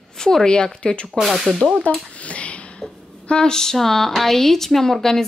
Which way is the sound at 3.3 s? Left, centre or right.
Centre.